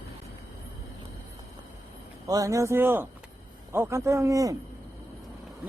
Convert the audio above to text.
안녕하세요. 깐따 형님.